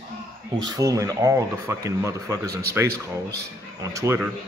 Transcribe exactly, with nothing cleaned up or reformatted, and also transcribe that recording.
Who's fooling all the fucking motherfuckers in space calls on Twitter.